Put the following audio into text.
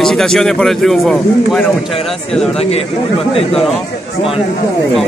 Felicitaciones por el triunfo. Bueno, muchas gracias, la verdad que muy contento, ¿no? Con